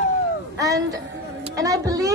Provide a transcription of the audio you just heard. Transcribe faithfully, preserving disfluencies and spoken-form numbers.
And and I believe.